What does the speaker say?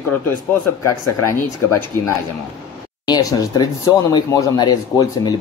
Крутой способ, как сохранить кабачки на зиму. Конечно же, традиционно мы их можем нарезать кольцами.